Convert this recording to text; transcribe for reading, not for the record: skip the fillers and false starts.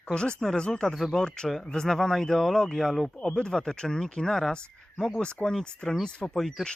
Korzystny rezultat wyborczy, wyznawana ideologia lub obydwa te czynniki naraz mogły skłonić stronnictwo polityczne.